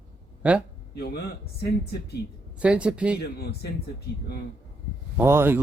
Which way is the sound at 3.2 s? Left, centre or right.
Left.